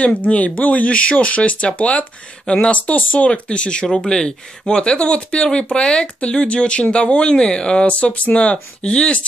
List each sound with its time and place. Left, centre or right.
0.0 s speech: left
2.9 s speech: left
3.3 s speech: left
3.8 s speech: centre
7.9 s speech: left